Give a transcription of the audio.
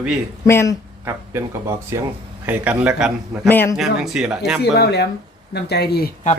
วี แมน ครับเป็นกระบอกเสียงให้กันและกันนะครับ แม่น ย่ามจังซี่ล่ะย่าม FC เบิ่ง เบ้าแหลมน้ำใจดีครับ